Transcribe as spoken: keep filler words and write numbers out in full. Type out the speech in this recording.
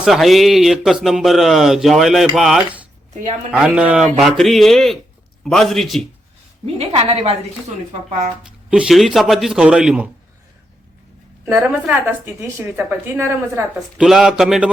असं आहे, एकच नंबर अं, जेवायला आहे पहा आज. तर या मंडळी आणि भाकरी आहे बाजरीची. मी नाही खाणार आहे बाजरीची सोनूच पप्पा. तू शिळी चपातीच खाऊ राहिली मग. नरमच राहत असती ती शिळी चपाती, नरमच राहत असते. तुला कमेंट.